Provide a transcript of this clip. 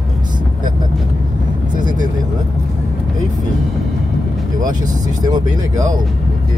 Vocês entenderam, né? Enfim, eu acho esse sistema bem legal, porque